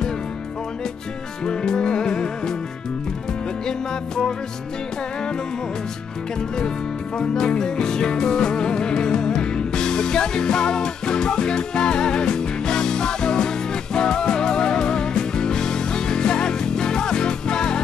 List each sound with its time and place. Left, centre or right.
1.4 s music: centre
7.2 s music: centre